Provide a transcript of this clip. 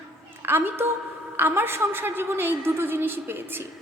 আমি তো আমার সংসার জীবনে এই দুটো জিনিসই পেয়েছি।